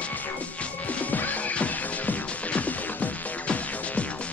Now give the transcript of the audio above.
(no speech)